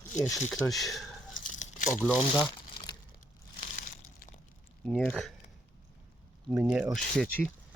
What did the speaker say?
Jeśli ktoś ogląda, niech mnie oświeci.